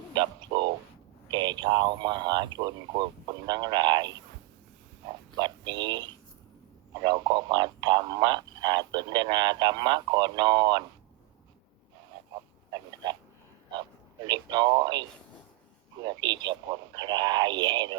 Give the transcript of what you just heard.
ดับโศกแก่ชาวมหาชนคนทั้งหลาย บัดนี้ เราก็มาธรรมะสนทนาธรรมะก่อนนอน นะครับกันสัก เล็กน้อย เพื่อที่จะผ่อนคลายให้เรา